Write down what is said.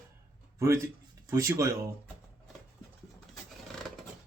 보시고요.